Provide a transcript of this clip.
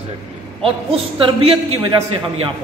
और उस तरबियत की वजह से हम यहाँ।